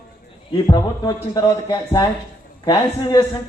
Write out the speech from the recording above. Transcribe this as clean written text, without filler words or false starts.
ఈ ప్రభుత్వం వచ్చిన తర్వాత క్యాన్సిల్ చేసిన.